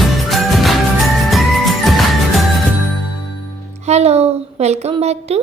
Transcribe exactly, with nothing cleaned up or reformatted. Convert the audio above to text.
Hello, welcome back to.